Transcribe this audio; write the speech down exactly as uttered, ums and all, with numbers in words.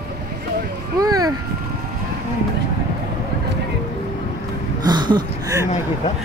Where? Hindi nakikita?